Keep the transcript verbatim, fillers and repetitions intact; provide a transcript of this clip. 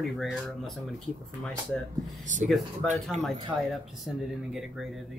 Pretty rare unless I'm gonna keep it for my set, because by the time I tie it up to send it in and get it graded,